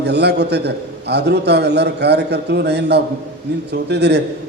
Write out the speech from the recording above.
ಎಲ್ಲ ಗೊತ್ತೈತೆ. ಆದರೂ ತಾವೆಲ್ಲರೂ ಕಾರ್ಯಕರ್ತರು ಏನು ನಾವು ನಿಂತು ಸೋತಿದ್ದೀರಿ.